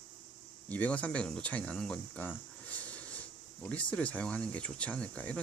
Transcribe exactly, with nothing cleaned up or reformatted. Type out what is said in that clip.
이백 원, 삼백 원 정도 차이 나는 거니까 모리스를 사용하는 게 좋지 않을까 이런.